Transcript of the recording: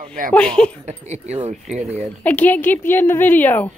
You little shithead. I can't keep you in the video.